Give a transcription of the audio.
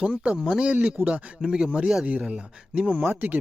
ಸ್ವಂತ ಮನೆಯಲ್ಲಿ ಕೂಡ ನಿಮಗೆ ಮರ್ಯಾದೆ ಇರಲ್ಲ. ನಿಮ್ಮ ಮಾತಿಗೆ.